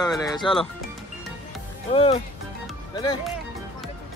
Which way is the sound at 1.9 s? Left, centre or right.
Centre.